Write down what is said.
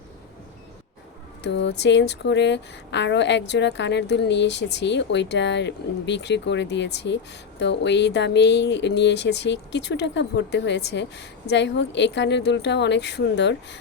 তো চেঞ্জ করে আরও এক জোড়া কানের দুল নিয়ে এসেছি, ওইটা বিক্রি করে দিয়েছি। তো ওই দামেই নিয়ে এসেছি, কিছু টাকা ভরতে হয়েছে। যাই হোক, এই কানের দুলটাও অনেক সুন্দর।